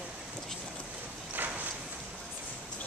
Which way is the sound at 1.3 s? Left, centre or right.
Right.